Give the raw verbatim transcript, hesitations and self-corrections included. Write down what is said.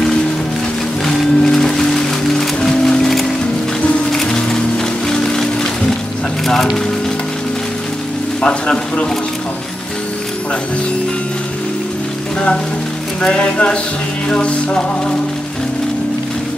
사실 난 마차라도 끌어보고 싶어. 보란듯이. 난 내가 싫었어.